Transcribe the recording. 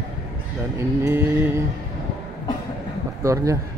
Dan ini outdoornya.